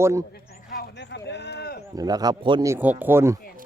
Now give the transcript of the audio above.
คน นี่นะครับ คนอีกหกคน